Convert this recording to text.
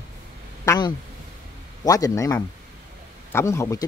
Tăng quá trình nảy mầm, tổng hợp được chất.